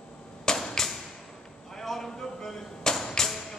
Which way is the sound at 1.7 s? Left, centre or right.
Centre.